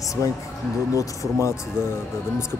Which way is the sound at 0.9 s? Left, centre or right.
Left.